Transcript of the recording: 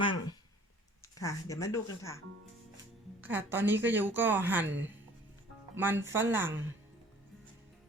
มั่ง ค่ะ เดี๋ยวมาดูกันค่ะ ค่ะ ตอนนี้ก็ยูก็หั่น มันฝรั่ง